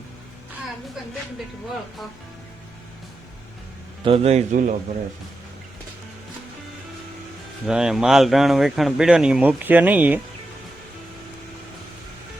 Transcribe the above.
આ દુકાન બેઠી બેઠી વળ ખાવ. તો જો ઈ ઝૂલો ભરે છે. જો અહીંયા માલ રણ વેખણ પીડ્યો ને એ મુખ્ય નહીં.